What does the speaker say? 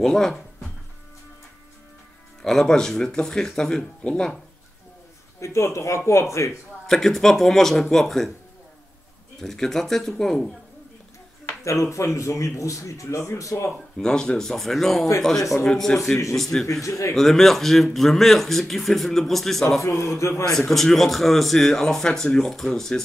Wallah. À la base, je voulais te l'offrir, t'as vu? Wallah. Et toi, t'auras quoi après? T'inquiète pas pour moi, j'aurai quoi après? T'as niqué de la tête ou quoi ou? T'as l'autre fois, ils nous ont mis Bruce Lee, tu l'as vu le soir? Non, ça fait longtemps que j'ai pas vu de ces films Bruce Lee. Le meilleur que j'ai kiffé le film de Bruce Lee, c'est à la C'est quand tu lui rentres, c'est à la fin, c'est lui rentre, c'est.